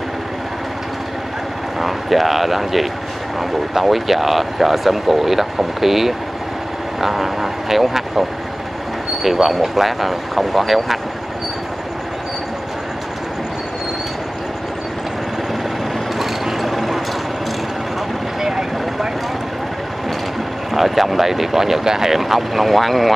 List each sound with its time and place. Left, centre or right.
1.8 s speech: centre
16.2 s vehicle: centre
18.4 s vehicle: centre
20.7 s speech: centre